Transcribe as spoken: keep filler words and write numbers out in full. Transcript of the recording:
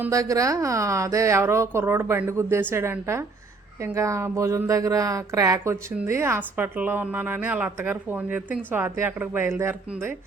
దగ్గర అదే ఎవరో కుర్రోడు బండి గుద్దేశాడంట. ఇంకా భుజం దగ్గర క్రాక్ వచ్చింది, హాస్పిటల్లో ఉన్నానని వాళ్ళ అత్తగారు ఫోన్ చేస్తే ఇంక స్వాతి అక్కడికి బయలుదేరుతుంది.